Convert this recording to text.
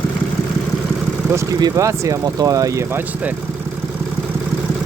Трошки вібрація мотора є, бачите?